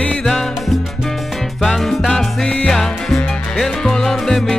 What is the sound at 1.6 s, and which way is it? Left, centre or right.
Music, centre.